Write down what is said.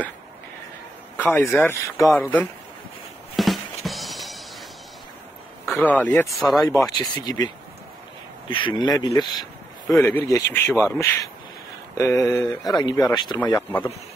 Kaiser Garden, Kraliyet Saray Bahçesi gibi düşünülebilir. Böyle bir geçmişi varmış. Herhangi bir araştırma yapmadım.